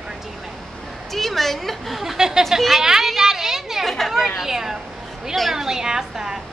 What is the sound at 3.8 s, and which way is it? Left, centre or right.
A woman's voice, centre.